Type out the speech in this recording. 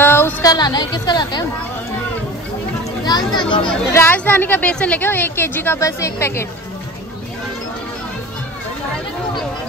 उसका लाना है, किसका लाते हैं? राजधानी का बेसन लेके आओ, 1 kg का बस एक पैकेट।